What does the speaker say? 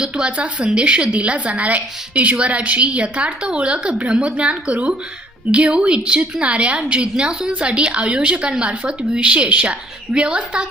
हिंदुत्वाचा संदेश दिला जाणार आहे. ईश्वराची यथार्थ ओळख, ब्रह्मज्ञान करू घेऊ इच्छिणाऱ्या जिज्ञासूंसाठी आयोजकांमार्फत विशेष व्यवस्था.